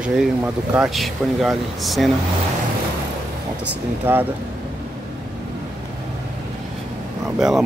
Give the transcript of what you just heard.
Aí uma Ducati Panigale Senna, moto acidentada. Uma bela